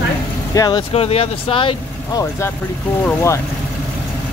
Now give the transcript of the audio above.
Yeah, let's go to the other side. Oh, is that pretty cool or what?